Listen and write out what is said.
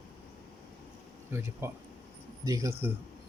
โดยเฉพาะ นี่ก็คือ